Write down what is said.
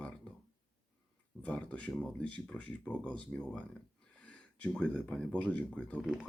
Warto. Warto się modlić i prosić Boga o zmiłowanie. Dziękuję Tobie, Panie Boże, dziękuję Tobie.